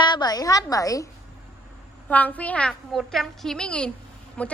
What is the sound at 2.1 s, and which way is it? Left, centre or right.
A woman's voice, centre.